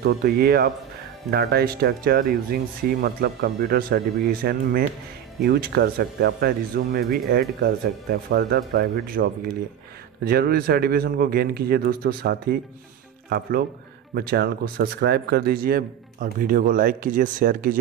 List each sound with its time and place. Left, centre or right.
0.0 s speech: right